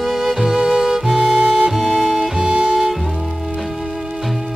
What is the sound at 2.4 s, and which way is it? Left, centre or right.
Music, centre.